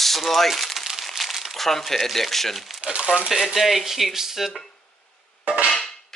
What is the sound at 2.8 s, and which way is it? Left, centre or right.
Speech, centre.